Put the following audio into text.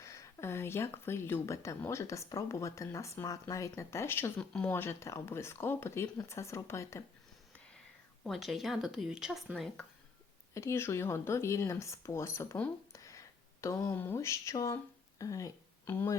як ви любите. Можете спробувати на смак, навіть не те, що можете, обов'язково потрібно це зробити. Отже, я додаю часник, ріжу його довільним способом, тому що ми